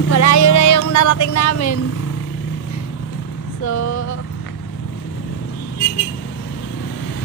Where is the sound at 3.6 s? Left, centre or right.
Left.